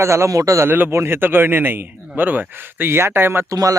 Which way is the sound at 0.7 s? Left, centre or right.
Right.